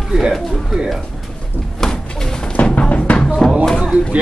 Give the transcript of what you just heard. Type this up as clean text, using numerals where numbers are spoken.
Yeah, good yeah. That's all I want you to do.